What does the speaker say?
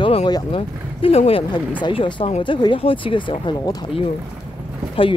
咗兩個人啦，呢兩個人係唔使着衫嘅，即係佢一開始嘅時候係裸體喎，係。